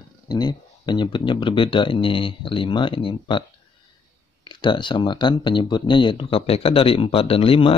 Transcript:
Ini penyebutnya berbeda, ini 5, ini 4. Kita samakan penyebutnya, yaitu KPK dari 4 dan 5.